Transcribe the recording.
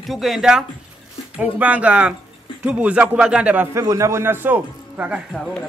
Tugenda okuba nga tubuuza ku baganda baffe bonna bonna, so.